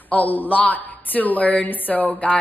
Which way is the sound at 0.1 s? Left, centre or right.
Left.